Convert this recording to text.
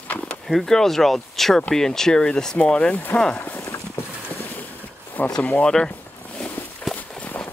You girls are all chirpy and cheery this morning, huh? Want some water?